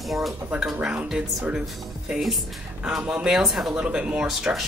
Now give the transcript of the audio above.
More of like a rounded sort of face, while males have a little bit more structure.